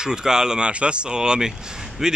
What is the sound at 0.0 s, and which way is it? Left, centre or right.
Speech, centre.